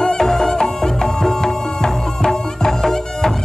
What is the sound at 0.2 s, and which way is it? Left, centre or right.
Music, centre.